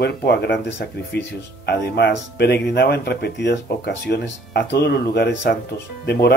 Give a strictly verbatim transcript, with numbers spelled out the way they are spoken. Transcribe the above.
Cuerpo a grandes sacrificios. Además, peregrinaba en repetidas ocasiones a todos los lugares santos, demoraba.